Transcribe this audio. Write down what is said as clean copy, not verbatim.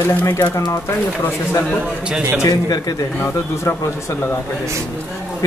पहले हमें क्या करना होता है, ये प्रोसेसर को चेंज करके देखना होता है, दूसरा प्रोसेसर लगा के देखेंगे।